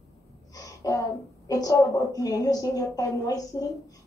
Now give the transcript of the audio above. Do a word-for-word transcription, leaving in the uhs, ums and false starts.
Um, it's all about you using your time wisely.